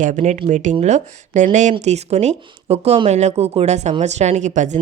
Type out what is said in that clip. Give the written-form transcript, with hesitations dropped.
Cabinet మీటింగ్లో నిర్ణయం తీసుకుని ఒక్కో మహిళకు కూడా సంవత్సరానికి 18.